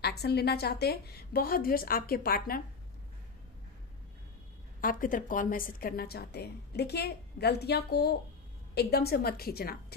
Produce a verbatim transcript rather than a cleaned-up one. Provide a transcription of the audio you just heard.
Action लेना चाहते हैं। बहुत व्यूअर्स आपके पार्टनर आपकी तरफ कॉल मैसेज करना चाहते हैं। देखिए, गलतियां को एकदम से मत खींचना।